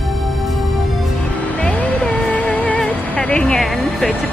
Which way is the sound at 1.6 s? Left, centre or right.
Left.